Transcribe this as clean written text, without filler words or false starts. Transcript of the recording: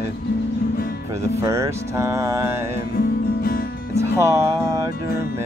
For the first time. It's hard to remember.